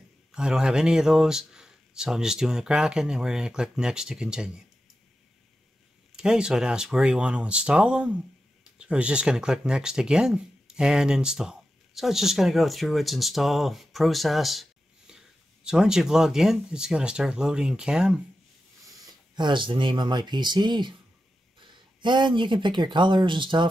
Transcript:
I don't have any of those, so I'm just doing the Kraken, and we're going to click next to continue. Okay, so it asks where you want to install them. So I was just going to click next again and install. So it's just going to go through its install process. So once you've logged in, it's going to start loading CAM. Has the name of my PC. And you can pick your colors and stuff.